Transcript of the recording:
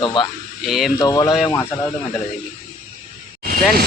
తొవ్వ ఏం తొవ్వలో ఏమో అసలు అర్థమవుతలేదు ఇది. ఫ్రెండ్స్.